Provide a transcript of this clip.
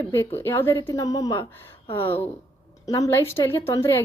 ಬೇಕು. ಯಾವುದೇ ರೀತಿ ನಮ್ಮ ಲೈಫ್ ಸ್ಟೈಲ್ಗೆ ತೊಂದರೆ.